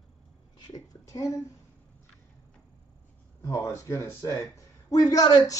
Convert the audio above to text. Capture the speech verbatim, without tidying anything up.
Jake Virtanen. Oh, I was gonna say. We've got a